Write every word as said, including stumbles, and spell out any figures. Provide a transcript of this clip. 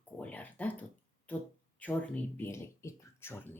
Колір, да? Тут, тут чорний, білий і тут чорний.